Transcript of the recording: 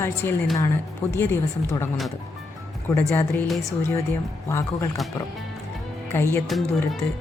കാഴ്ചയിൽ നിന്നാണ് പുതിയ ദിവസം തുടങ്ങുന്നത്. കുടജാദ്രിയിലെ സൂര്യോദയം വാക്കുകൾക്കപ്പുറം. കയ്യെത്തും ദൂരത്ത്